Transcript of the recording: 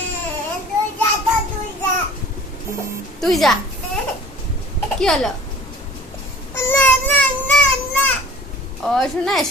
তুই যা। কি হলো? ও শোনা।